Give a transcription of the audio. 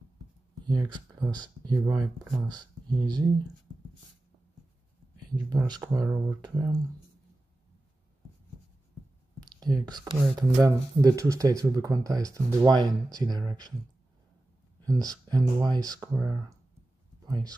Ex plus Ey plus Ez h bar square over 2m kx squared, and then the two states will be quantized in the y and z direction, and y square pi.